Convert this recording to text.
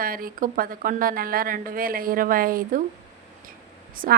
తారీఖు 11వ నెల 2025.